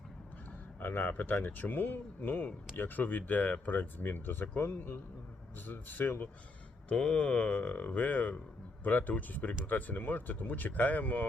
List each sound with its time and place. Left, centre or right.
0.8 s speech: left
5.6 s speech: left
6.9 s speech: centre; by 11.3 s left